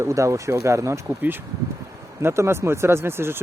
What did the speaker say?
Udało się ogarnąć, kupić. Natomiast mówię, coraz więcej rzeczy.